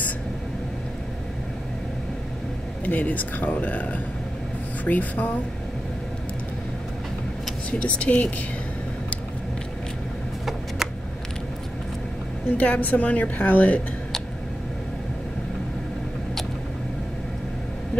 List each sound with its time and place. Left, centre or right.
2.8 s speech: left
7.7 s speech: left
12.5 s speech: left